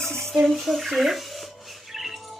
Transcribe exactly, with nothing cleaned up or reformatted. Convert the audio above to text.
Sistemi çok iyi.